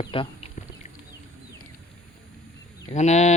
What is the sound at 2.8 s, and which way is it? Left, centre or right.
Speech, left.